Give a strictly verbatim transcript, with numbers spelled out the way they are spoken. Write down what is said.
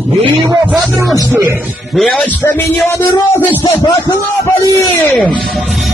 И его подружки, девочка Миньон и Розочка, похлопали!